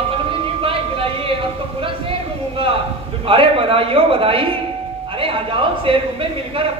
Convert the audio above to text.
पापा ने मुझे न्यू बाइक दिलाई है, अब तो पूरा शहर घूमूंगा। अरे बधाई हो बधाई। अरे आ जाओ शहर घूमे मिलकर।